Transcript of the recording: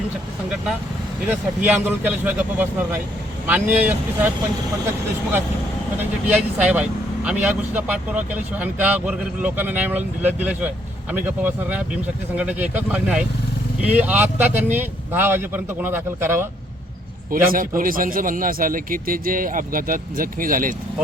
भीमशक्ती संघटना त्याच्यासाठी हे आंदोलन केल्याशिवाय गप्प बसणार नाही. माननीय SP साहेब पंकज देशमुख असतील तर त्यांचे DIG साहेब आहेत. आम्ही या गोष्टीचा पाठपुरावा केल्याशिवाय आणि त्या गोरगरीब लोकांना न्याय मिळवून दिल्याशिवाय आम्ही गप्प बसणार नाही. भीमशक्ती संघटनेची एकच मागणी आहे की आता त्यांनी 10 वाजेपर्यंत गुन्हा दाखल करावा. पोलिसांचं म्हणणं असं आलं की ते जे अपघातात जखमी झालेत.